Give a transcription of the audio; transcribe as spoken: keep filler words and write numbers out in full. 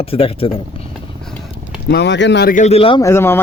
দেখাচ্ছে, দাঁড়াও। মামাকে নারকেল দিলাম, এই যে মামা।